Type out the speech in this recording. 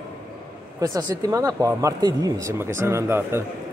Questa settimana qua, martedì mi sembra che se n'è andata.